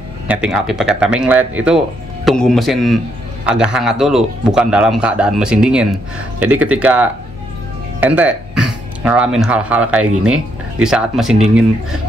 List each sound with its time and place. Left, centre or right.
0.3 s a man's voice: centre